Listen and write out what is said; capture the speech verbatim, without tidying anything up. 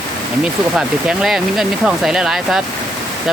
ให้มีสุขภาพที่แข็งแรงมีเงินมีทองใส่หลายๆครับ